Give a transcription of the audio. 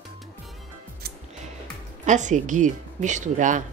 A seguir, misturar